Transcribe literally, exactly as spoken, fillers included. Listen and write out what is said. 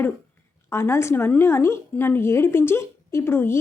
అనాల్సినవన్నీ అని నన్ను ఏడిపించి ఇప్పుడు ఈ.